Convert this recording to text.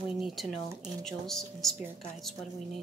We need to know, angels and spirit guides. What do we need?